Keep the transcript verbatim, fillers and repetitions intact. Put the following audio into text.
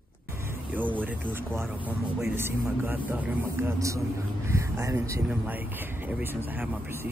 Yo, what it do, squad? I'm on my way to see my goddaughter and my godson. I haven't seen them like ever since I had my procedure.